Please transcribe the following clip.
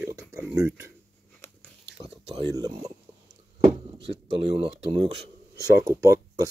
Ei oteta nyt. Katsotaan illemmalla. Sitten oli unohtunut yksi Saku Pakkas.